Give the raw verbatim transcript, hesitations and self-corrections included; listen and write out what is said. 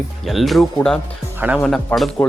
ಎಲ್ಲರೂ ಕೂಡ ಹಣವನ್ನು ಪಡೆದುಕೊಳ್ತಾ.